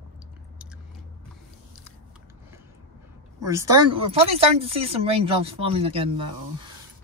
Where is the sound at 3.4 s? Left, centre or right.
Centre.